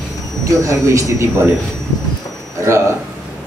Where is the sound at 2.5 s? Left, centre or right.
Right.